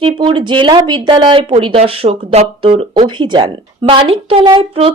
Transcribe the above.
মেদিনীপুর জেলা বিদ্যালয় পরিদর্শক দপ্তর অভিযান। মানিকতলায়।